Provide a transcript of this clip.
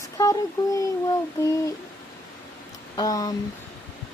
Category will be.